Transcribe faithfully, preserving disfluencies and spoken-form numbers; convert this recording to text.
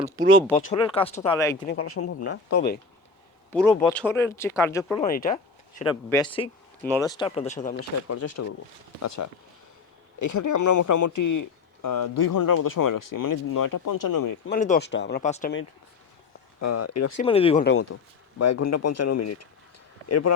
পুরো বছরের কাজটা তো আর একদিনে করা সম্ভব না, তবে পুরো বছরের যে কার্যপ্রণালীটা সেটা বেসিক নলেজটা আপনাদের সাথে আমরা শেয়ার করার চেষ্টা করব। আচ্ছা, এখানে আমরা মোটামুটি দুই ঘন্টার মতো সময় রাখছি, মানে নয়টা পঞ্চান্ন মিনিট, মানে দশটা, আমরা পাঁচটা মিনিট রাখছি, মানে দুই ঘন্টার মতো বা এক ঘন্টা পঞ্চান্ন মিনিট। এরপর।